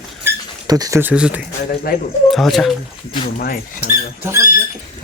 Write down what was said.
To, to, to, to, to. Cha, cha.